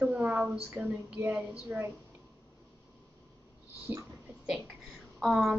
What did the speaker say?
The one I was gonna get is right here, I think.